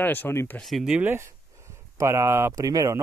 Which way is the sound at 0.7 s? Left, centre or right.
Centre.